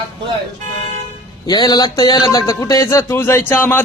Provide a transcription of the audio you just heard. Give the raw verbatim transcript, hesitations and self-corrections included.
यायला लागतं, यायला लागतं. कुठे यायचं? तुळजाईच्या.